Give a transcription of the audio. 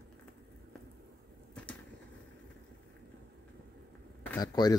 Not quite as